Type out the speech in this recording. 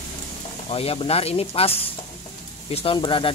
Oh ya benar, ini pas piston berada